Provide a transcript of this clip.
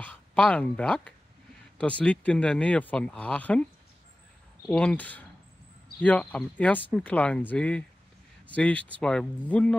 Palenberg. Das liegt in der Nähe von Aachen. Und hier am ersten kleinen See sehe ich zwei